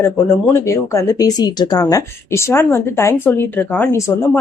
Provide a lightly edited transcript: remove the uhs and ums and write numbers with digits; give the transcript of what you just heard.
பொண்ணு 3 பேரும் உட்காந்து பேசிட்டு இருக்காங்க. இஷான் வந்து thanks சொல்லிட்டு இருக்கான். நீ சொன்ன.